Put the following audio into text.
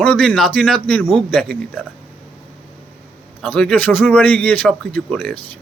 কোনোদিন নাতি নাতনির মুখ দেখেনি তারা, অথচ শ্বশুরবাড়ি গিয়ে সব কিছু করে এসছে।